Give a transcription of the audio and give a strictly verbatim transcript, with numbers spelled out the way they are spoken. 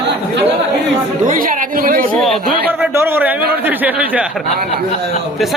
দুই সারাদিন। ও, দুই করবে ডর করে, আমি মনে হচ্ছে শেষ হয়ে যায়।